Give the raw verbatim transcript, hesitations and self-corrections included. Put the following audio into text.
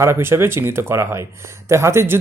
খারাপ হিসাবে চিহ্নিত করা হয়। তাই হাতের যদি।